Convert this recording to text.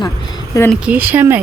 না, এটা কি সেমাই।